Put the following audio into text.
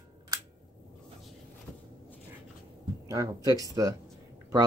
I'll fix the problem.